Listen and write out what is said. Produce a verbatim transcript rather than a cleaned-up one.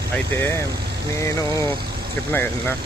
అయితే నేను చెప్పిన కదా.